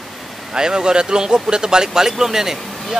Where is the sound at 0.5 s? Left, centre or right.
Centre.